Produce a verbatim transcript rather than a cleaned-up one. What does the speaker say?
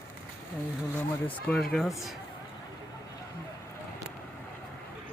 এই হলো আমার স্কোয়াশ গাছ।